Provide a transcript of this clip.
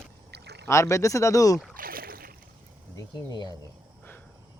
আর বেঁধেছে দাদু? দেখিনি আগে।